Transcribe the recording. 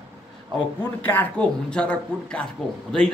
अब कुन काठको हुन्छ र कुन काठको हुँदैन।